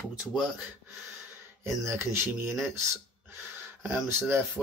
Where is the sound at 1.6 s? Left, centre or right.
Right.